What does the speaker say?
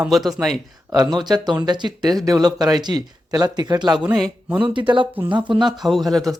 थांबतच नाही. अर्णवच्या तोंडाची taste develop करायची, त्याला तिखट लागू नये म्हणून ती त्याला पुन्हा पुन्हा खाऊ घालत असते.